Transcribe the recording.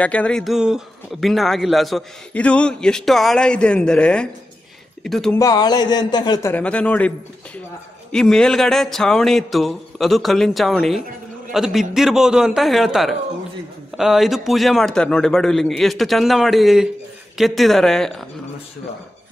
ಯಾಕೆಂದರೆ ಇದು ಭಿನ್ನ ಆಗಿಲ್ಲ. ಸೊ ಇದು ಎಷ್ಟು ಆಳ ಇದೆ ಅಂದರೆ ಇದು ತುಂಬ ಆಳ ಇದೆ ಅಂತ ಹೇಳ್ತಾರೆ. ಮತ್ತೆ ನೋಡಿ, ಈ ಮೇಲ್ಗಡೆ ಛಾವಣಿ ಇತ್ತು, ಅದು ಕಲ್ಲಿನ ಛಾವಣಿ, ಅದು ಬಿದ್ದಿರ್ಬೋದು ಅಂತ ಹೇಳ್ತಾರೆ. ಇದು ಪೂಜೆ ಮಾಡ್ತಾರೆ ನೋಡಿ, ಬಡವಿಲಿಂಗ ಎಷ್ಟು ಚಂದ ಮಾಡಿ ಕೆತ್ತಿದ್ದಾರೆ.